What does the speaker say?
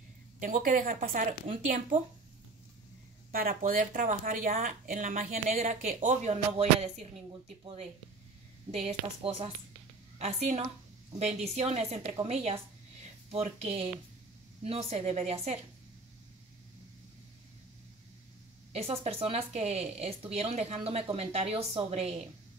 Tengo que dejar pasar un tiempo para poder trabajar ya en la magia negra, que obvio no voy a decir ningún tipo de estas cosas así, ¿no? Bendiciones, entre comillas, porque no se debe de hacer. Esas personas que estuvieron dejándome comentarios sobre